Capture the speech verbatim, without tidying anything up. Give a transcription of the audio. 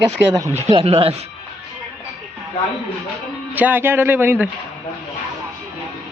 कसं काय थांबले आज? चहा क्या पण इथं.